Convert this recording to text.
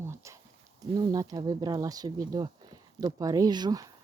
От. Ну, Ната вибрала собі до Парижу.